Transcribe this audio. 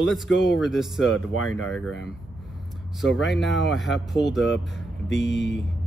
Let's go over this the wiring diagram. So right now I have pulled up the